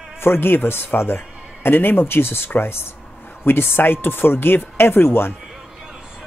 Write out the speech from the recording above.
Forgive us, Father. In the name of Jesus Christ, we decide to forgive everyone.